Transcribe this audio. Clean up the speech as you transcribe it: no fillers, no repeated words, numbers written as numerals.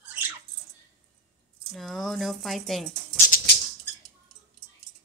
No, no fighting.